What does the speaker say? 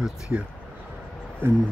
Hier in